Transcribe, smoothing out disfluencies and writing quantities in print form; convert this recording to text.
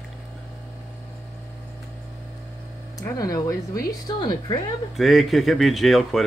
I don't know. Were you still in a crib? They kept me in jail quite